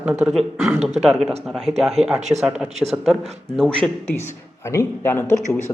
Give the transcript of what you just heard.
नंतर जे तुमचं टार्गेट असणार आहे ते आहे 860, 870, 930 आणि त्यानंतर 24.